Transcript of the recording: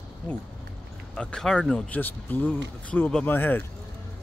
Ooh, a cardinal just flew above my head.